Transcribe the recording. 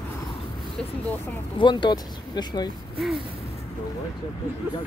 Сейчас им голосом. Вон тот смешной.